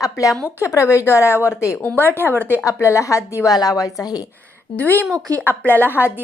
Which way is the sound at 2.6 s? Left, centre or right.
Left.